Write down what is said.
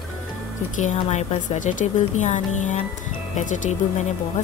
क्योंकि हमारे पास वेजिटेबल भी आनी है। वेजिटेबल मैंने बहुत।